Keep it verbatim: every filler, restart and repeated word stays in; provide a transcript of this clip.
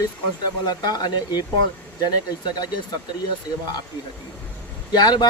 Constable હતા અને એ પણ જેને કહી શકાય કે સક્રિય સેવા આપી હતી. ત્યારબાદ.